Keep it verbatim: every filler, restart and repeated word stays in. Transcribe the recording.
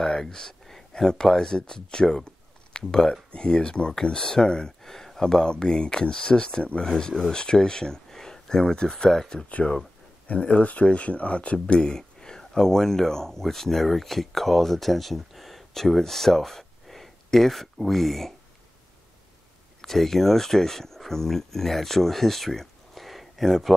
Flags and applies it to Job, but he is more concerned about being consistent with his illustration than with the fact of Job. An illustration ought to be a window which never calls attention to itself. If we take an illustration from natural history and apply